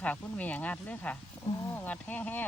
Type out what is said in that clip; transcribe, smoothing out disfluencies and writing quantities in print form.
ค่ะ คุณแม่งัดเลยค่ะ โอ้งัดแห้งๆ